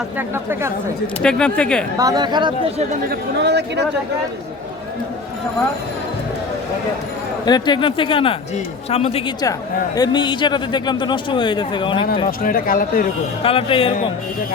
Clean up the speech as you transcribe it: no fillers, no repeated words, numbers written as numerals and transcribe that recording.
টেকনাফ থেকে আসছে। টেকনাফ থেকে। বাজার খারাপ তো সেজন্য এটা 15,000 কিনা 14,000। এটা টেকনাফ থেকে আনা? জি। সামুদ্রিক ইচা। হ্যাঁ। এমনি ইচাটাতে দেখলাম তো নষ্ট হয়ে যাচ্ছে অনেকটা। নষ্ট না, এটা কালারটা এরকম। কালারটা এরকম। এটা।